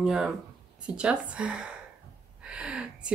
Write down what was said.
У меня сейчас.